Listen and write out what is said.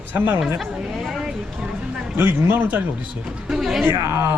3만 원이요? 네, 1kg 3만 원. 여기 6만 원짜리는 어디 있어요? 이야.